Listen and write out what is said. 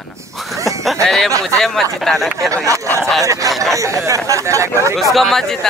अरे मुझे मत जिताना, उसको मत जिता।